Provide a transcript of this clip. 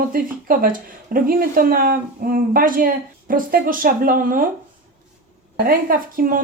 Modyfikować. Robimy to na bazie prostego szablonu. Rękaw kimono.